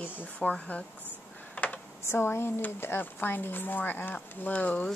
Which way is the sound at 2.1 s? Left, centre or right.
Left.